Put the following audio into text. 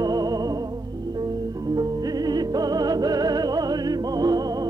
Guitarra del alma.